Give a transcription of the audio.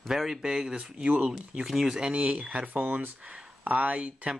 Very big. You can use any headphones. I